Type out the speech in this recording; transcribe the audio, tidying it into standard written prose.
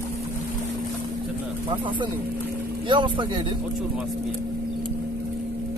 মাছ আছে নি? কি অবস্থা কি এটির? প্রচুর মাছ নিয়ে।